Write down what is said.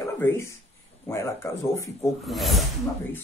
Vez. Com ela casou, ficou com ela uma vez.